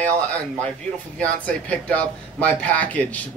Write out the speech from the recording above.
And my beautiful fiance picked up my package.